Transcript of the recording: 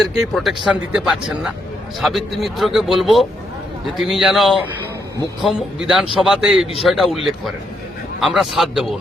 Protection দিতে পারছেন না। সাবিত্রী মিত্রকে বলবো যে তিনি যেন মুখ্য বিধানসভাতে এই বিষয়টা উল্লেখ করেন, আমরা সাথ দেব।